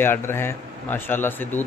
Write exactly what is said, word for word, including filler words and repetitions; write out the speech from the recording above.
Order है माशाल्लाह से। दूध।